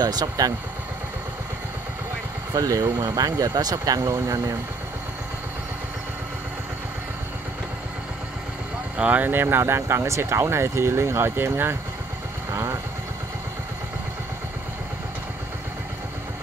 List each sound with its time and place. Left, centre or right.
0.0 s speech: right
2.5 s speech: right
8.9 s speech: right